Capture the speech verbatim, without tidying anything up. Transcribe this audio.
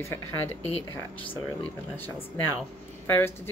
We've had eight hatch, so we're leaving the shells. Now, if I was to do